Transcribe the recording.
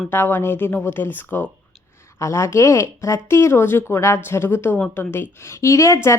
ఉంటావు అనేది నువ్వు తెలుసుకో. అలాగే ప్రతిరోజు కూడా జరుగుతూ ఉంటుంది. ఇదే.